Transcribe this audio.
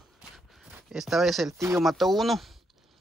Esta vez el tío mató uno.